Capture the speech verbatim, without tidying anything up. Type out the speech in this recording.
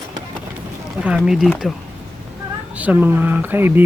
Marami dito sa mga kaibigan.